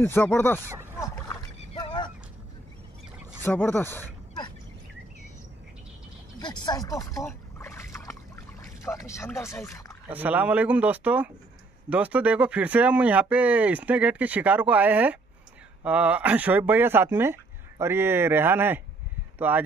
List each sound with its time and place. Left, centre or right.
0.0 s speech: centre
0.9 s a sound: centre
3.4 s speech: centre
6.4 s a sound: centre
8.8 s speech: centre
10.0 s speech: centre